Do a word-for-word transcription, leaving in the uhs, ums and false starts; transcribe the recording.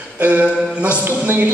Е, наступний.